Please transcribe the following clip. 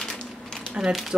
And I